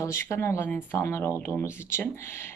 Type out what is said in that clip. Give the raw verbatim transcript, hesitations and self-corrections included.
Çalışkan olan insanlar olduğunuz için.